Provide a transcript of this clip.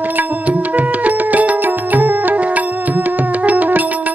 (no speech)